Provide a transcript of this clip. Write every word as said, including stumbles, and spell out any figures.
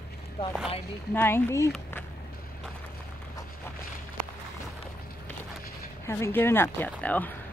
About ninety. ninety. Haven't given up yet though.